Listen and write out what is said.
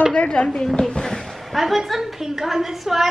Oh, they're done being painted. I put some pink on this one.